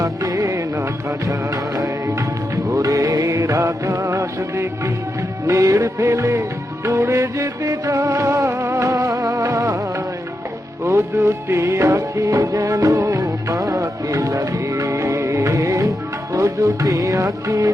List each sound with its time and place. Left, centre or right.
0.0 s music: right
10.8 s music: right